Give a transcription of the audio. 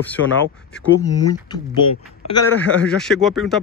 Profissional, ficou muito bom. A galera já chegou a perguntar.